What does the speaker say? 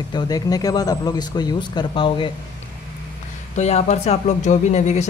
सकते हो। देखने के बाद आप लोग इसको यूज़ कर पाओगे। तो यहाँ पर से आप लोग जो भी नेविगेशन।